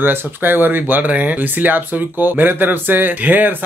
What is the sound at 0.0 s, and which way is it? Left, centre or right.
Speech, right.